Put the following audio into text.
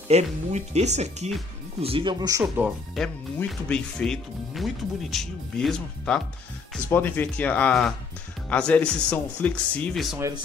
É muito. Esse aqui, inclusive, é o meu xodó. É muito bem feito, muito bonitinho mesmo, tá? Vocês podem ver que as hélices são flexíveis, são hélices.